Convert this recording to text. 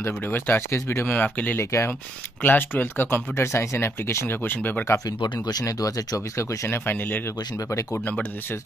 Video. तो आज के इस वीडियो में मैं आपके लिए लेके आया हूँ क्लास 12th का computer science and application का क्वेश्चन पेपर। काफ़ी इंपॉर्टेंट क्वेश्चन है, 2024 का क्वेश्चन है, फाइनल ईयर का क्वेश्चन पेपर है। Code number